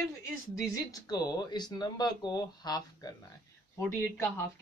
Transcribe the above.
सिर्फ इस डिजिट को, इस नंबर को हाफ करना है। 48 का हाफ।